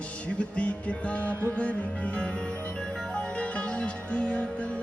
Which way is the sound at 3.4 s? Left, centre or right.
Centre.